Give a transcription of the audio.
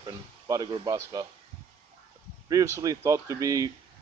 Spotted Grosbica. Previously thought to be